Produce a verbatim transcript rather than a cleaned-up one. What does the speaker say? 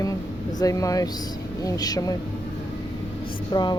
Займаюсь іншими справами.